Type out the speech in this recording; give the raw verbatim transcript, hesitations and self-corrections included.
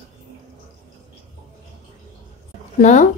Now.